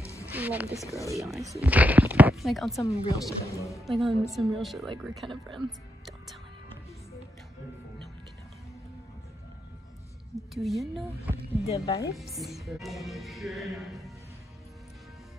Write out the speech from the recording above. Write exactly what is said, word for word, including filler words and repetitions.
Love this girly, honestly. Like on some real shit. Like on some real shit, like we're kind of friends. Don't tell anyone. No, no one can know. Do you know the vibes?